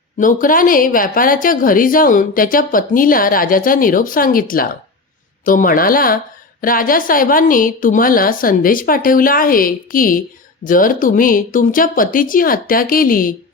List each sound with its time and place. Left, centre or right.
0.2 s a woman's voice: left